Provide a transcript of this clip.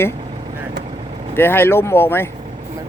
แกให้ลมออกไหม มัน